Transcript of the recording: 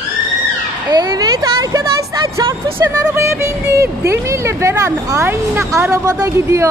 Evet arkadaşlar, çarpışan arabaya bindi. Demir'le Beren aynı arabada gidiyor.